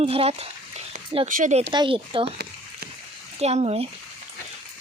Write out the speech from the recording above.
घरात लक्ष देता येतं त्यामुळे.